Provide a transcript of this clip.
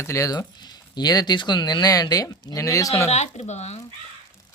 లేదు. ఏదో తీసుకుంది నిన్నే అండి, నిన్న తీసుకున్నాను. రాత్రి బావా.